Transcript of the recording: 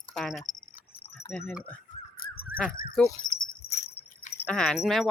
ปลานะ แม่ให้ลูกอ่ะ อ่ะลูก อาหารแม่